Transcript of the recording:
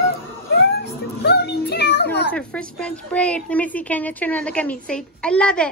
First ponytail. No, it's her first French braid. Let me see, Kenya. Turn around, look at me. Say, I love it.